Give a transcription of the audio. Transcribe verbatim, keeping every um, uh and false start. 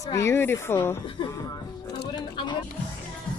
Beautiful. I wouldn't, I'm gonna.